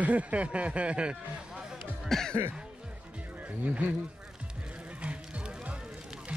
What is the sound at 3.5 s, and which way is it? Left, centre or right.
Speech, right.